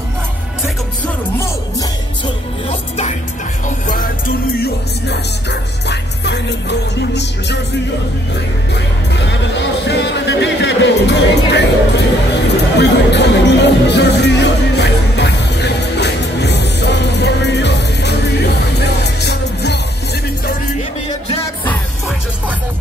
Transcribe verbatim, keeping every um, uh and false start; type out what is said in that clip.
Take 'em to the mall. To the mall. I'm riding through New York. Finna go New Jersey. I have a lost child in the D J booth. We gon' come and Jersey up. Hurry up, hurry up. India Jackson.